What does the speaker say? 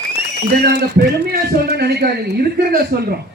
இதை நாங்க பெருமையா சொல்றோம் நினைக்காதீங்க, இருக்கிறத சொல்றோம்.